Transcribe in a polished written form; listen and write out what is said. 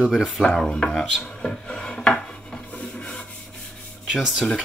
Little bit of flour on that. Just a little.